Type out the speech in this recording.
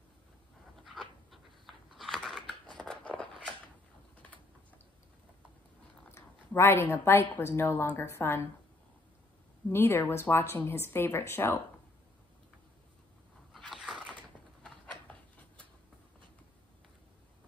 Riding a bike was no longer fun. Neither was watching his favorite show.